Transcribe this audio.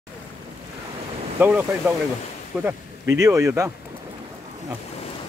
दौडो खै दौडेको को त भिडियो हो यो त।